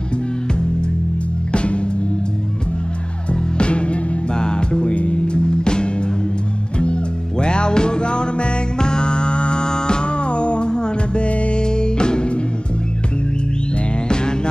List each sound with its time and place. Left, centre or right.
1.5 s music: left
3.3 s music: left
11.6 s music: left
14.0 s music: left